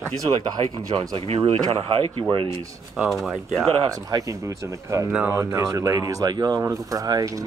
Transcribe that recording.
These are like the hiking joints. Like if you're really trying to hike, you wear these. Oh my god. You got to have some hiking boots in the cut. No, no, In case your lady is like, yo, I want to go for a hike. And